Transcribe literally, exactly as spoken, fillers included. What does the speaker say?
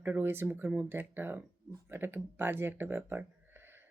রয়েছে মুখের মধ্যে একটা, একটা বাজে একটা ব্যাপার।